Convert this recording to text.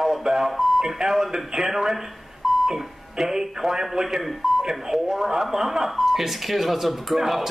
All about. Ellen DeGeneres, gay clam-licking whore. I'm not. His kids must have grown up.